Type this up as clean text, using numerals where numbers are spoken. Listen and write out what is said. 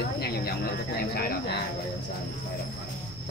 Nhang vòng vòng nữa, em sai rồi. À, rồi em sai rồi.